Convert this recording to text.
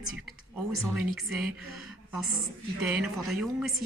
Auch so, wenn ich sehe, was die Ideen der Jungen sind.